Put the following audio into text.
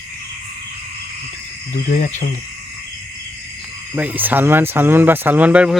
দুটোই একসঙ্গে। ভাই, সালমান ভাইয়ের।